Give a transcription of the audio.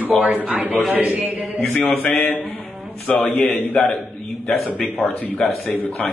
Course, I negotiated it. You see what I'm saying? Mm-hmm. So yeah, that's a big part too. You gotta save your client.